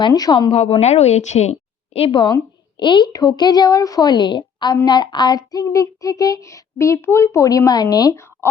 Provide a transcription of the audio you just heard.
সম্ভাবনা রয়েছে এবং এই ঠকে যাওয়ার ফলে আপনার আর্থিক দিক থেকে বিপুল পরিমাণে।